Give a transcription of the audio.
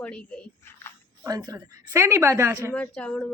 પડી ગઈ. અંધશ્રદ્ધા. શેની બાધા છે? અમાર ચાવણ.